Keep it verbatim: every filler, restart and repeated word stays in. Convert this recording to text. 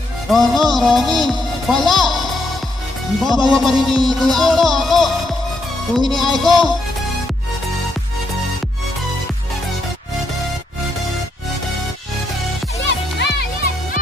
Rono, Ronnie, wala. Ibabawa pa rin ni Kuya Ato, Ato. Kuhin ni Aiko.